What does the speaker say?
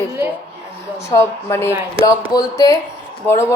সব মানে ব্লগ বলতে বড়।